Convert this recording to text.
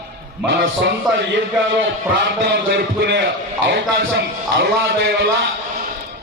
మన సొంత ఈద్గాలో ప్రార్థన జరుపుకునే అవకాశం అల్లా దయ వల్ల.